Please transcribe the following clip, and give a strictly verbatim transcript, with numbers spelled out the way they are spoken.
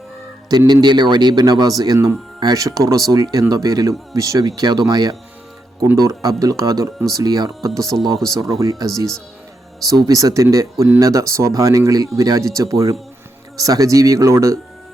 തെന്നിന്ത്യയിലെ ഗരീബ് നവാസ് എന്നും ആഷിഖുർ റസൂൽ എന്ന പേരിലും വിശ്വവിഖ്യാതമായ കുണ്ടൂർ അബ്ദുൽ ഖാദിർ മുസ്ലിയാർ ഖദ്ദസല്ലാഹു സിർറഹുൽ അസീസ് സൂഫിസത്തിന്റെ ഉന്നത സോപാനങ്ങളിൽ വിരാജിച്ചപ്പോഴും സഹജീവികളോട്.